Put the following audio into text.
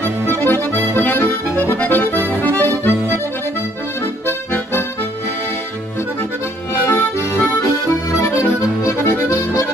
(no speech)